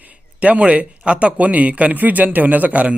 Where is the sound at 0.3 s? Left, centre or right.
Right.